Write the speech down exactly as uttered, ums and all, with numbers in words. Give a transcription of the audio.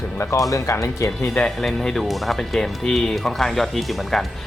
ถึงแล้วก็เรื่องการเล่นเกมที่ได้เล่นให้ดูนะครับ เป็นเกมที่ค่อนข้างยอดฮิตอยู่เหมือนกัน